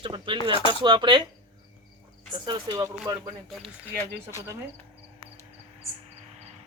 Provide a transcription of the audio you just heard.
પણ પહેલી વાર કરશું આપણે. તો સરસ એવું આપણું ઉંબાડિયું બનીને થઈ ગયું તૈયાર, જોઈ શકો તમે.